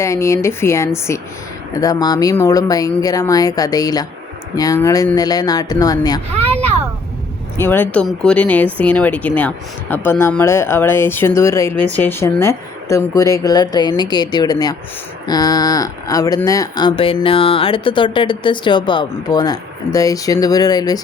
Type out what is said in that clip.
അനിയന്റെ ഫിയാൻസി. അതാ മാമിയും മോളും ഭയങ്കരമായ കഥയിലാണ്. ഞങ്ങൾ ഇന്നലെ നാട്ടിൽ നിന്ന് വന്നതാണ്. ഇവൾ തുംകൂര് നേഴ്സിങ്ങിന് പഠിക്കുന്നതാണ്. അപ്പം നമ്മൾ അവളെ യശ്വന്ത്പൂർ റെയിൽവേ സ്റ്റേഷനിൽ നിന്ന് തുംകൂരേക്കുള്ള ട്രെയിനിന് കയറ്റി വിടുന്നതാണ്. അവിടുന്ന് പിന്നെ തൊട്ടടുത്ത സ്റ്റോപ്പാണ് പോകുന്നത്. ഇത് യശ്വന്തപുരം റെയിൽവേ.